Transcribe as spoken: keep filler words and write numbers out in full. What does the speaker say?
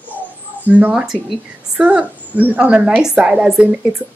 Naughty. So on a nice side, as in it's